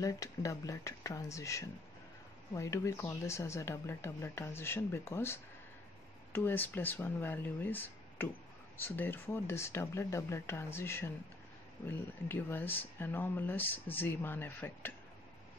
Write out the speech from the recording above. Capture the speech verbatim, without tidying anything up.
Doublet doublet transition. Why do we call this as a doublet doublet transition? Because two s plus one value is two. So therefore this doublet doublet transition will give us anomalous Zeeman effect.